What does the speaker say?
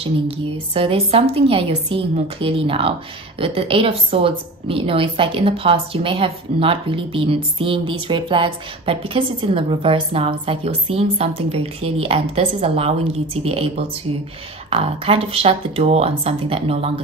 You. So there's something here you're seeing more clearly now. With the Eight of Swords, you know, it's like in the past you may have not really been seeing these red flags, but because it's in the reverse now, it's like you're seeing something very clearly, and this is allowing you to be able to kind of shut the door on something that no longer